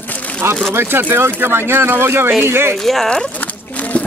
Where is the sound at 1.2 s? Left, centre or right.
Right.